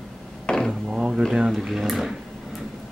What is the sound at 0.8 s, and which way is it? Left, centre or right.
Speech, centre.